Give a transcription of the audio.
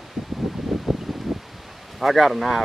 I got an eye.